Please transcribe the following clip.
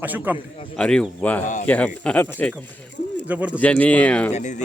अशोक कामटे. अरे वा, क्या बात है. जबरदस्त. ज्यांनी.